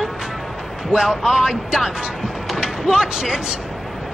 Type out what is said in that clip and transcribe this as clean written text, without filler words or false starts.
Well, I don't. Watch it.